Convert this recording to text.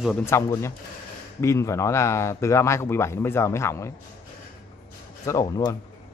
Rồi bên trong luôn nhé. Pin phải nói là từ năm 2017 đến bây giờ mới hỏng ấy. Rất ổn luôn.